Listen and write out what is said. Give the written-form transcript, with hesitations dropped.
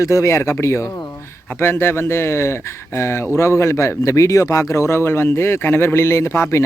தேவையாக இருக்குது அப்படியோ? அப்போ இந்த வந்து உறவுகள், இப்போ இந்த வீடியோ பார்க்குற உறவுகள் வந்து கணவர் வெளியிலேருந்து பார்ப்பின.